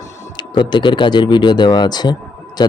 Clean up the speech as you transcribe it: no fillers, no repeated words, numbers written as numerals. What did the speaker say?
প্রত্যেকের কাজের ভিডিও দেওয়া আছে।